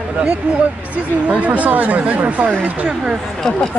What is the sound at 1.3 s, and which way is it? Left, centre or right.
Speech, right.